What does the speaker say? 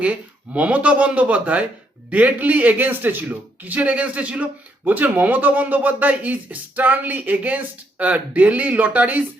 Mamata Bandyopadhyay deadly এগেনস্টে ছিল। কিসের এগেনস্টে ছিল? বলছে Mamata Bandyopadhyay is sternly against Delhi lotteries.